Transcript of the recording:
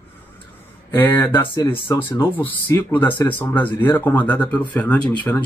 da seleção, esse novo ciclo da seleção brasileira comandada pelo Fernando Diniz. Fernando